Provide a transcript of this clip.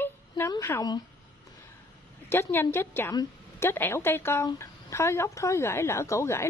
Nấm hồng, chết nhanh chết chậm, chết ẻo cây con, thối gốc thối rễ, lở cổ rễ.